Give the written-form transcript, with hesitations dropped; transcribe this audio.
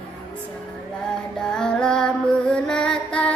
Salah dalam menata.